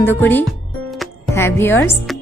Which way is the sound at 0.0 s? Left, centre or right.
Centre.